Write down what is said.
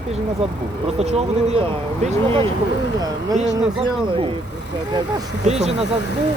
Тиждень назад був. Просто чого вони не Ну, да, тиждень назад чи коли? Ну, да, мене не Тиждень назад він був. зняли і просто так. Тиждень назад був.